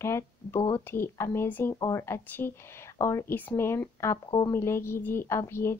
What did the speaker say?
है, बहुत ही अमेजिंग और अच्छी, और इसमें आपको मिलेगी जी। अब ये।